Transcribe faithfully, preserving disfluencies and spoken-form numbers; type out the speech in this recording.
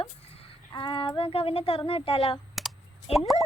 അപ്പോൾ നമുക്ക് അവനെ തുറന്നു വിട്ടാലോ? എന്നും.